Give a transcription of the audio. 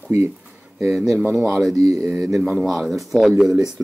Qui nel manuale, nel foglio delle istruzioni.